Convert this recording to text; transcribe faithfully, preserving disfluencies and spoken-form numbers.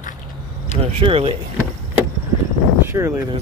Uh, surely, surely there's